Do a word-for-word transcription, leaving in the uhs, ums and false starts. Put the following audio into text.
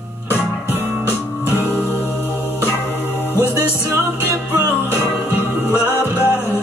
Was there something wrong with my body?